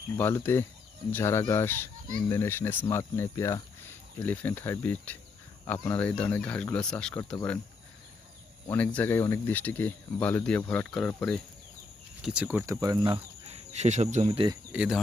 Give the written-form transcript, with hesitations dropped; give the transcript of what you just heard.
বালুতে ঝাড়া ঘাস, Indonesian smart Napier, elephant hybrid, আপনারা এই ধরনের ঘাসগুলো চাষ করতে পারেন। অনেক জায়গায় অনেক দৃষ্টিকে বালু দিয়ে ভরাট করার পরে কিছু করতে পারেন না, সেসব জমিতে এই ধরনের।